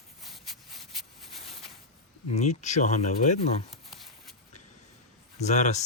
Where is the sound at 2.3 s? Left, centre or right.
Centre.